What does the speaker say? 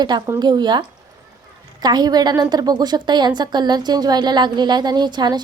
टाकून घेऊया. काही वेळानंतर बघू शकता यांचा कलर चेंज व्हायला लागलेला आहे आणि हे छान असे.